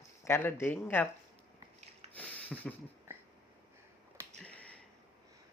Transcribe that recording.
กัดแล้วดึงครับ